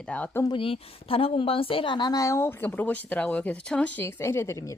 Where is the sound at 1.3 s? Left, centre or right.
Left.